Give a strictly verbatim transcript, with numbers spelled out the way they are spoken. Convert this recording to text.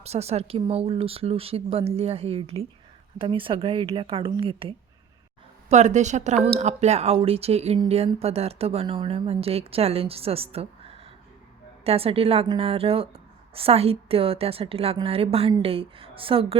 कापसासारखी मऊ लुसलुशीत बनली आहे इडली. आता मी सगळ्या इडल्या काढून घेते. परदेशात राहून आपल्या आवडीचे इंडियन पदार्थ बनवणे म्हणजे एक चॅलेंजच असतं. त्यासाठी लागणारं साहित्य, त्यासाठी लागणारे भांडे सगळे.